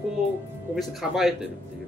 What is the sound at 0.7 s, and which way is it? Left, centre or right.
Speech, centre.